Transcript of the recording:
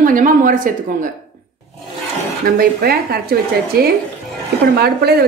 கொஞ்சமாக மோரை சேர்த்துக்கோங்க. நம்ம இப்போ கரைச்சி வச்சாச்சு. இப்போ நம்ம அடுப்பில் இதை